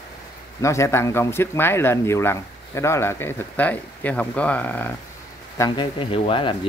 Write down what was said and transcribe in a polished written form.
Nó sẽ tăng công suất máy lên nhiều lần, cái đó là cái thực tế chứ không có tăng cái hiệu quả làm việc.